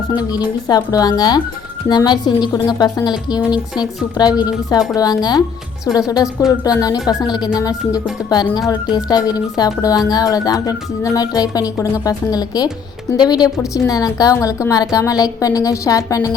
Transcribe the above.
பசங்க விரும்பி சாப்பிடுவாங்க. இந்த மாதிரி செஞ்சு கொடுங்க பசங்களுக்கு. ஈவினிங் ஸ்நாக்ஸ் சூப்பராக விரும்பி சாப்பிடுவாங்க. சுட சுட ஸ்கூல் விட்டு வந்தோடனே பசங்களுக்கு இந்த மாதிரி செஞ்சு கொடுத்து பாருங்கள், அவ்வளோ டேஸ்ட்டாக விரும்பி சாப்பிடுவாங்க. அவ்வளோதான் ஃப்ரெண்ட்ஸ், இந்த மாதிரி ட்ரை பண்ணி கொடுங்க பசங்களுக்கு. இந்த வீடியோ பிடிச்சிருந்தனாக்கா உங்களுக்கு மறக்காமல் லைக் பண்ணுங்கள், ஷேர் பண்ணுங்கள்.